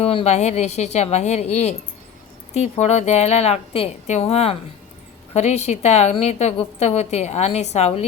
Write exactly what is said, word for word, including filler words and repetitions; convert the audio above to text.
घेऊन बाहेर रेषेच्या बाहेर ये. ती फळं द्यायला लागते. तेव्हा खरी सीता अग्नीत गुप्त होते आणि सावली.